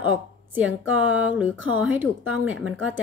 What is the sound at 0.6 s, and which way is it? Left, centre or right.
A woman's voice, centre.